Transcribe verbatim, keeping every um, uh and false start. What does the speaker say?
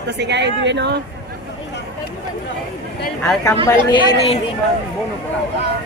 Ito si Guy Edwin, oh. Alkambal ni ini.